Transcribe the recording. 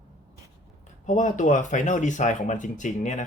เพราะว่าตัว Final Design ของมันจริงๆเนี่ยนะ